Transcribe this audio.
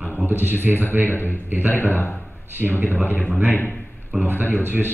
本当自主制作映画といって誰から支援を受けたわけでもないこの2人を中心。